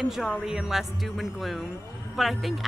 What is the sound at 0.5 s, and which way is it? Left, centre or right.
Speech, centre.